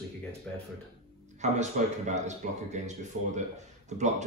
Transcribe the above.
Week against Bedford. Hammer's spoken about this block of games before, that the block